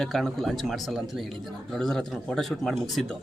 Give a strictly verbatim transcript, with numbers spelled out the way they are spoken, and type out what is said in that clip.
ಕಾರಣಕ್ಕೂ ಲಾಂಚ್ ಮಾಡಿಸಲ್ಲ ಅಂತಲೇ ಹೇಳಿದ್ದೆ ನಾನು. ಪ್ರೊಡ್ಯೂಸರ್ ಹತ್ರ ಫೋಟೋ ಶೂಟ್ ಮಾಡಿ ಮುಗಿಸಿದ್ದು.